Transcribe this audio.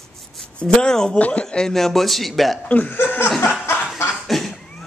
Damn, boy. Ain't nothing but sheep back.